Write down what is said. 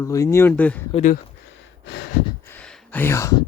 ഇനിയുണ്ട് ഒരു, അയ്യോ.